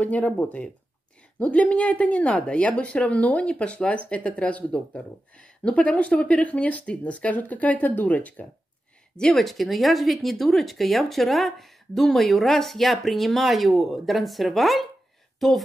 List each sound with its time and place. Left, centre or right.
0.0 s speech: left
9.1 s speech: centre
9.4 s speech: centre
15.3 s a sound: centre